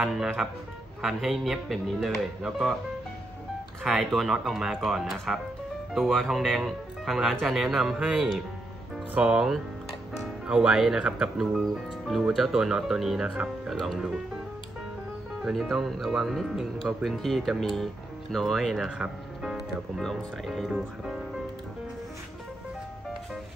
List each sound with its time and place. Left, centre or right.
0.0 s speech: centre
3.8 s speech: centre
9.1 s speech: centre
15.4 s speech: centre
18.9 s speech: centre
20.0 s speech: centre